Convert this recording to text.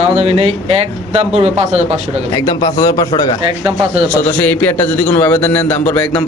দামাদামি নেই, একদম পড়বে 5500 টাকা। একদম 5500 টাকা। একদম 5500। তো দর্শক, এই পেয়ারটা যদি কোনো আবেদন নেন, দাম পড়বে একদম।